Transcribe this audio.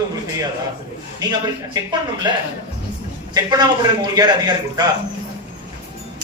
உங்களுக்கு தெரியாதா? நீங்க அப்புறம் செக் பண்ணணும்ல. செக் பண்ணாம பண்றதுக்கு உங்களுக்கு யார் அதிகாரம் கொடுத்தா?